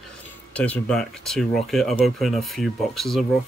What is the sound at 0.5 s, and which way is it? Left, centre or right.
Speech, centre.